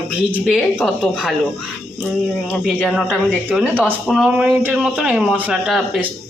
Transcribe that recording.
ভিজবে তত ভালো। ভেজানোটা আমি দেখতে পাই না, 10-15 মিনিটের মতন এই মশলাটা পেস্ট।